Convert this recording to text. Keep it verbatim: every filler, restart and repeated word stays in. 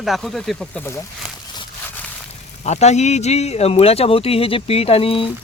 दाखवतोय ते फक्त बघा. आता ही जी अ, मुळाच्या भोवती हे जे पीठ आणि.